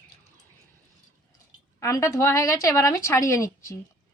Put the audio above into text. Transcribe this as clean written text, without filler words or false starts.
আমটা ধোয়া হয়ে গেছে, এবার আমি ছাড়িয়ে নিচ্ছি।